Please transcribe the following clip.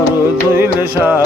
ধুইলে।